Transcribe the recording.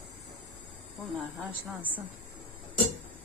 Bunlar haşlansın.